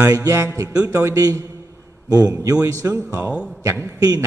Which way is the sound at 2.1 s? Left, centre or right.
Right.